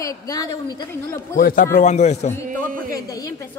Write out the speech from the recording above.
Ganas de vomitar y no lo puedo Por estar probando esto. Sí, todo porque de ahí empezó.